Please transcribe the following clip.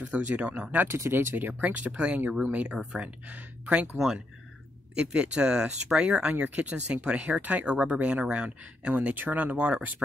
For those who don't know. Now to today's video, pranks to play on your roommate or friend. Prank 1. If it's a sprayer on your kitchen sink, put a hair tie or rubber band around, and when they turn on the water, it will spray.